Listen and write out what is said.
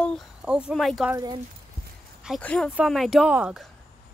All over my garden. I couldn't find my dog.